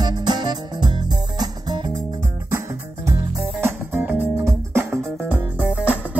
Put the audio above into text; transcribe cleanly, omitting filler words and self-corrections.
(no speech)